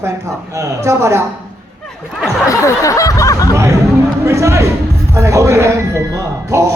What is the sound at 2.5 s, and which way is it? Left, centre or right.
Snicker, left.